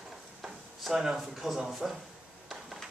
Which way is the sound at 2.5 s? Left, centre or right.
Centre.